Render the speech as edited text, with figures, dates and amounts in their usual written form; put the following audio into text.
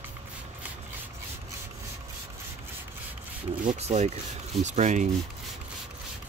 And it looks like I'm spraying.